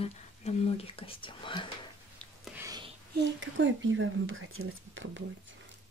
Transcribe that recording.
На многих костюмах. И какое пиво вам бы хотелось попробовать?